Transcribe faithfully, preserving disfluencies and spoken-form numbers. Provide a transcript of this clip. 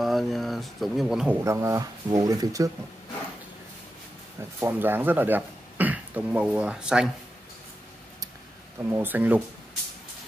Giống như một con hổ đang vồ lên phía trước. Form dáng rất là đẹp, tông màu xanh, tông màu xanh lục.